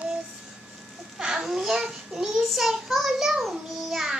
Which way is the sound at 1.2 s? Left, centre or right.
Centre.